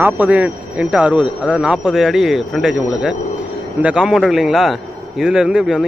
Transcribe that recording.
40 × 60, அதாவது 40 அடி ஃப்ரண்டேஜ் உங்களுக்கு. இந்த காம்பவுண்ட் இருக்கு இல்லைங்களா, இதுலேருந்து இப்படி வந்து.